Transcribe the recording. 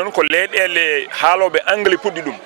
Ko leyɗele haaloɓe anglais puɗɗi ɗum.